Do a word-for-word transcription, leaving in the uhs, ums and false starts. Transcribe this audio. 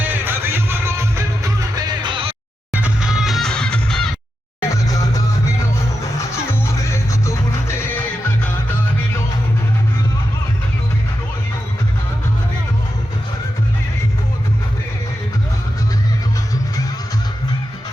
అది ఎవరో తింటుంటే. నగాదారిలో ఊరేగుతూ ఉంటే, నగాదారిలో నా మాటలు విన్నోళ్ళు నగాదారిలో బలి అయిపోతుంటే.